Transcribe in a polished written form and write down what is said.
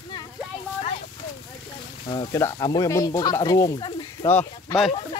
គេដាក់អាមួយអាមុនគេដាក់រួមតោះបេះ។